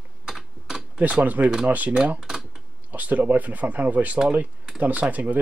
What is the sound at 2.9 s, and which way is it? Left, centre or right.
Speech, right.